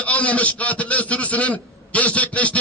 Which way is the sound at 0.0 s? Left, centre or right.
Left.